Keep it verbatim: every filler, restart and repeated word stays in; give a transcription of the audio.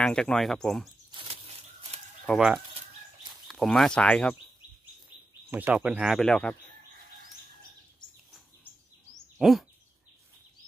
างจักหน่อยครับผม เพราะว่า ผมมาสายครับ มื้อเช้าเพิ่นหาไปแล้วครับ โอ้